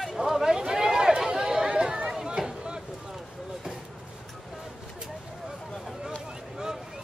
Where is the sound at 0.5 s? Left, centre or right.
Centre.